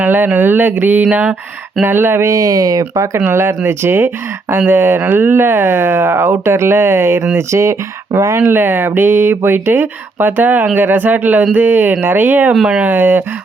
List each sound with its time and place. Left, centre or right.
0.0 s speech: right
2.2 s speech: right
3.2 s speech: right
8.4 s speech: right